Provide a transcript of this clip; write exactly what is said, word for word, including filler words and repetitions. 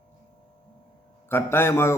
கட்டாயமாக.